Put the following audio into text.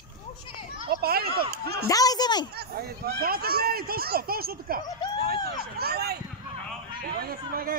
Опа, айде то! Давай, вземай! Двамата гледай, точно, точно така! Давай, Тошо, давай! Иване, помагай!